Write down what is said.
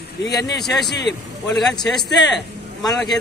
ఇవన్నీ చేసి వాళ్ళు కానీ చేస్తే మనకి.